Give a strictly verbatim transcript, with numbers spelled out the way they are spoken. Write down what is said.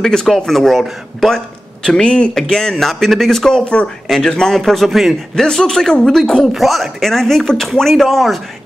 Biggest golfer in the world, but to me, again, not being the biggest golfer and just my own personal opinion, this looks like a really cool product. And I think for twenty dollars,